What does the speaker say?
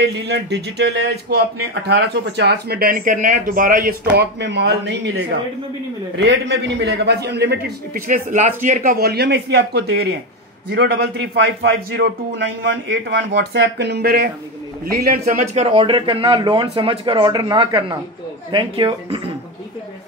Linen digital है, इसको आपने 1850 में डन करना है। दोबारा ये स्टॉक में माल नहीं मिलेगा, रेट में भी नहीं मिलेगा, रेट में भी नहीं मिलेगा। बस ये लिमिटेड पिछले लास्ट ईयर का वॉल्यूम है, इसलिए आपको दे रहे हैं। 03355029181 व्हाट्सएप का नंबर है। लीलन समझ कर ऑर्डर करना, लोन समझ कर ऑर्डर ना करना। Thank you.